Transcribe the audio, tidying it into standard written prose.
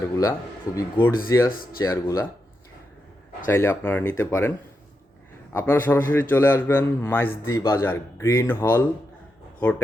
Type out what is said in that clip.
চেয়ারগুলা খুবই গর্জিয়াস চেয়ারগুলা, চাইলে আপনারা নিতে পারেন। আপনারা সরাসরি চলে আসবেন মাইজদি বাজার গ্রিন হল হোটেল।